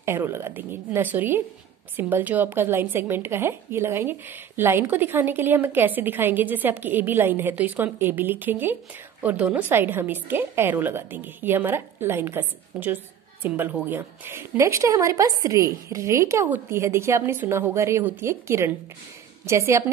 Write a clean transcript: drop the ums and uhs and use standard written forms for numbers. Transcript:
Arrow लगा देंगे ना, सॉरी सिंबल जो आपका लाइन सेगमेंट का है ये लगाएंगे। लाइन को दिखाने के लिए हम कैसे दिखाएंगे, जैसे आपकी AB line है तो इसको हम AB लिखेंगे और दोनों साइड हम इसके एरो लगा देंगे। ये हमारा लाइन का जो सिंबल हो गया। नेक्स्ट है हमारे पास रे। रे क्या होती है, देखिए आपने सुना होगा रे होती है किरण। जैसे आपने